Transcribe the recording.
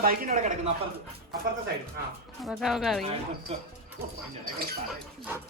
ബൈക്കിനവിടെ കിടക്കുന്നു, അപ്പുറത്തെ സൈഡ്. അതൊക്കെ അവൾക്ക് അറിയാം.